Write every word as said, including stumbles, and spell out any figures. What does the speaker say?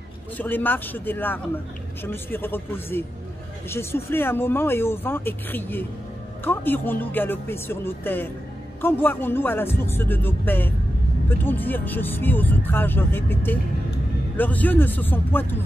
Sur les marches des larmes, je me suis reposée. J'ai soufflé un moment et au vent et crié. Quand irons-nous galoper sur nos terres? Quand boirons-nous à la source de nos pères? Peut-on dire je suis aux outrages répétés? Leurs yeux ne se sont point ouverts.